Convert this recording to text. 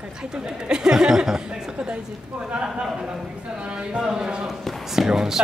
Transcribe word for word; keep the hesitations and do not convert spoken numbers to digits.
書いといて。そこ大事。よん。